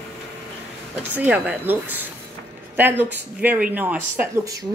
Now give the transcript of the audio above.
Let's see how that looks. That looks very nice. That looks